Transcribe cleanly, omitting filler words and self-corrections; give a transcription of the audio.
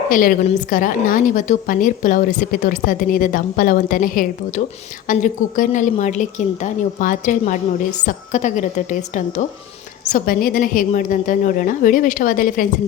ಎಲ್ಲರಿಗೂ ನಮಸ್ಕಾರ. ನಾನಿವತ್ತು ಪನ್ನೀರ್ ಪುಲಾವ್ ರೆಸಿಪಿ ತೋರಿಸ್ತಾ ಇದ್ದೀನಿ. ಇದು ದಮ್ ಪಲಾವ್ ಅಂತಲೇ ಹೇಳ್ಬೋದು. ಅಂದರೆ ಕುಕ್ಕರ್ನಲ್ಲಿ ಮಾಡಲಿಕ್ಕಿಂತ ನೀವು ಪಾತ್ರೆಯಲ್ಲಿ ಮಾಡಿ ನೋಡಿ, ಸಖತ್ತಾಗಿರುತ್ತೆ ಟೇಸ್ಟ್ ಅಂತೂ. ಸೊ ಬನ್ನಿ, ಇದನ್ನು ಹೇಗೆ ಮಾಡೋದಂತ ನೋಡೋಣ. ವಿಡಿಯೋ ಇಷ್ಟವಾದಲ್ಲಿ ಫ್ರೆಂಡ್ಸ್.